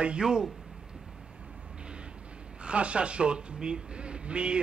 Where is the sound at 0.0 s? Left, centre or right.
Right.